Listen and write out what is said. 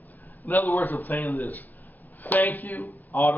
In other words, I'm saying this. Thank you, Auto.